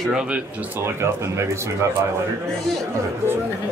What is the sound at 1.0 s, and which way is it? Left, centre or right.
Speech, right.